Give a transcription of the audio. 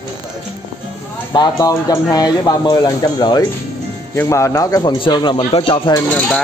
Ba tô 120 với 30 là 150. Nhưng mà nó cái phần xương là mình có cho thêm cho người ta.